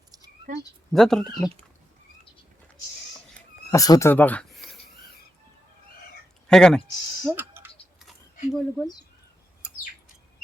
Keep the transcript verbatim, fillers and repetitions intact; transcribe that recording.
का? जातो रे तिकडं. असं होतं बघा, आहे का नाही? गोल गोल.